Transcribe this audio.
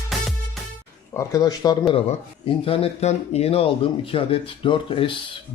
Arkadaşlar merhaba. İnternetten yeni aldığım 2 adet 4S.